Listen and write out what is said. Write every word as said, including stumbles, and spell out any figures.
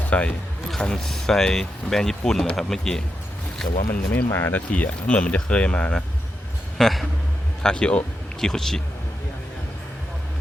ไซคันไซแบรนด์ญี่ปุ่นนะครับเมื่อกี้ แต่ว่ามันยังไม่มาสักทีอ่ะ เหมือนมันจะเคยมานะ ทาคิโอะคิคุชิ